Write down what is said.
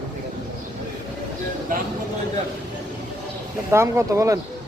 দাম কত বলেন?